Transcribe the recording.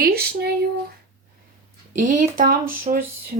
Вишнею. І там щось.